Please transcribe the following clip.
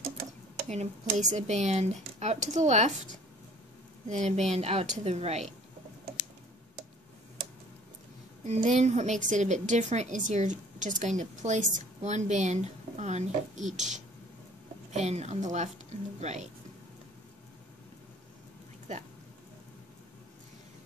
You're going to place a band out to the left, then a band out to the right. And then what makes it a bit different is you're just going to place one band on each pin on the left and the right, like that.